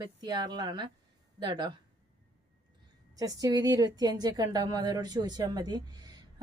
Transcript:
56-ലാണ്. ഇതാട്ടോ. ചെസ്റ്റ് വീതി 25 ഒക്കെ ഉണ്ടാകുമ്പോൾ അതവരോട് ചോദിച്ചാൽ മതി.